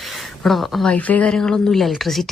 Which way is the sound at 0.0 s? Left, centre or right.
Centre.